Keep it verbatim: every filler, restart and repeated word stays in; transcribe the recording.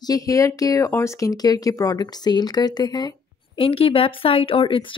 ये hair care और skin care के प्रोडक्ट सेल करते हैं। इनकी वेबसाइट और इंस्टा।